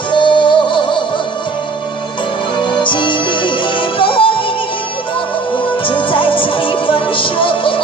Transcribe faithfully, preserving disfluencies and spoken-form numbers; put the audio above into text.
记得你我就在此地分手。